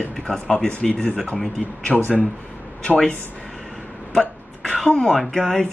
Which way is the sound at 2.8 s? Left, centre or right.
Centre.